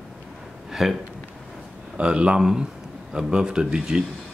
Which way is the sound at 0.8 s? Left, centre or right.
Centre.